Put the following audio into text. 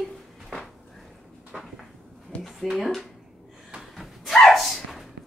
Okay, stand. Touch!